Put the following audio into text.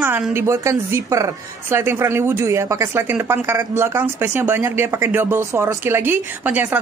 Dibuatkan zipper, sliding friendly wudu ya, pakai sliding depan, karet belakang, space-nya banyak, dia pakai double Swarovski lagi, panjang.